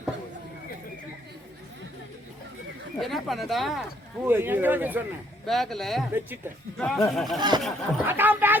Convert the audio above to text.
என்ன பண்ணடா? பூ எங்க வைக்க சொன்னேன்? பேக்ல. வச்சுட்டேன். அதான்.